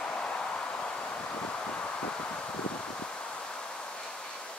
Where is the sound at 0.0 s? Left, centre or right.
Centre.